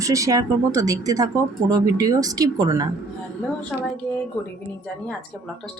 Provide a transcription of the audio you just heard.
Share করবো, তো দেখতে থাকো, পুরো ভিডিও স্কিপ করো না। হ্যালো সবাইকে গুড ইভিনিং জানিয়ে আজকে ব্লগটা।